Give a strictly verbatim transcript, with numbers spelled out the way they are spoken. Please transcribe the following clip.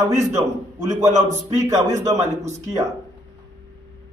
Wisdom, ulikuwa loudspeaker, Wisdom alikusikia.